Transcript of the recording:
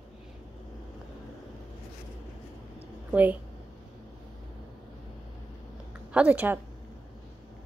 Wait. How to check?